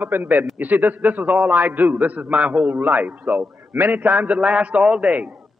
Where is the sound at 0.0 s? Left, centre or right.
Right.